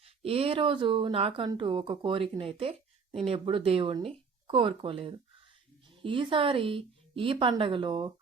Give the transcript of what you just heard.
ఏ రోజు నాకంటూ ఒక కోరికనైతే నేను ఎప్పుడు దేవుణ్ణి కోరుకోలేదు. ఈసారి ఈ పండగలో.